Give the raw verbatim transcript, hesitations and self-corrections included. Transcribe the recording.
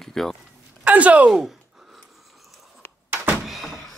Ik wel. Enzo!